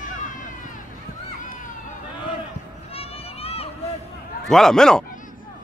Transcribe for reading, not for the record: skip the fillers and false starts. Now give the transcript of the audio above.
Voilà, maintenant.